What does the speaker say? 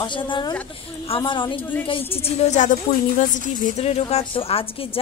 অসাধারণ। আমার অনেক দিনকার ইচ্ছে ছিল যাদবপুর ইউনিভার্সিটির ভেতরে ঢোকার, তো আজকে।